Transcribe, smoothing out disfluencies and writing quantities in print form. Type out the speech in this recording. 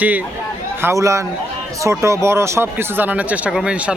হাউলান ছোট বড় সব কিছু জানানোর চেষ্টা করবো ইনশাল্লাহ।